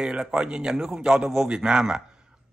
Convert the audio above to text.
là coi như nhà nước không cho tôi vô Việt Nam à.